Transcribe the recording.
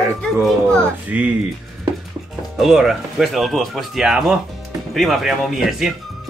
Ecco, sì. Allora, questo lo spostiamo. Prima apriamo Miesi.